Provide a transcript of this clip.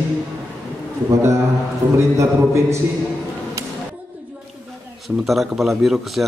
Kepada pemerintah provinsi. Sementara Kepala Biro Kesehatan.